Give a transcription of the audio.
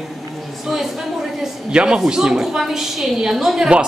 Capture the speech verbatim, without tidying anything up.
То есть вы можете делать Я могу съемку снимать. Помещения, но не Вас.